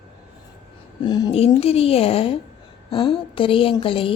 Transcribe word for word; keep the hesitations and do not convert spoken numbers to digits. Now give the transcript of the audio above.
இந்திரிய திரியங்களை.